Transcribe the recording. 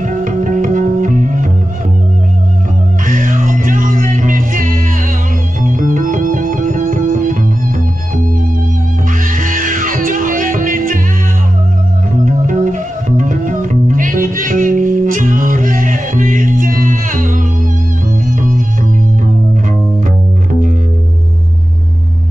Oh, don't let me down. Oh, don't let me down. Can you dig it? Don't let me down.